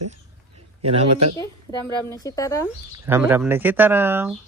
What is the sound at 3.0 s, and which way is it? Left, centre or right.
Speech, centre.